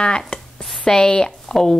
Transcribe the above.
Say